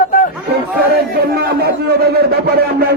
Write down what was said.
সংস্কারের জন্য আমরা জিও ব্যাগের ব্যাপারে আমরা।